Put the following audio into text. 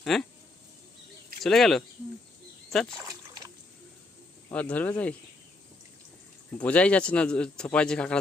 হ্যাঁ চলে গেল। স্যার আবার ধরবে তাই বোঝাই যাচ্ছে না থোপায় যে কাঁকড়া।